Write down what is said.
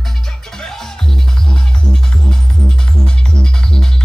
(no speech)